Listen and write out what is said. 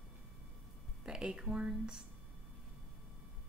The acorns.